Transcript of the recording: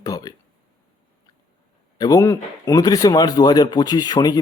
হবে। এবং 29শে মার্চ 2025 শনি।